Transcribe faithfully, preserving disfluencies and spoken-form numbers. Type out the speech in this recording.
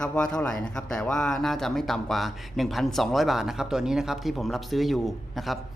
ครับว่าเท่าไหร่นะครับ แต่ว่าน่าจะไม่ต่ำกว่า พันสองร้อย บาทนะครับ ตัวนี้นะครับที่ผมรับซื้ออยู่นะครับ